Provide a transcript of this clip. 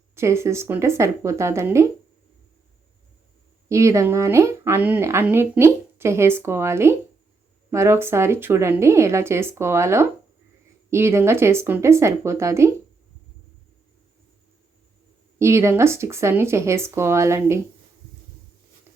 చేసేసుకుంటే సరిపోతుందండి. ఈ విధంగానే అన్నిటినీ చేసేసుకోవాలి. మరొకసారి చూడండి ఎలా చేసుకోవాలో. ఈ విధంగా చేసుకుంటే సరిపోతుంది. ఈ విధంగా స్టిక్స్ అన్నీ చేసేసుకోవాలండి.